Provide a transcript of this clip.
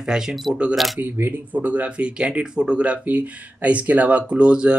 Fashion photography, wedding photography, candid photography, इसके अलावा close.